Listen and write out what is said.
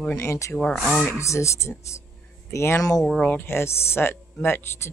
Into our own existence. The animal world has much to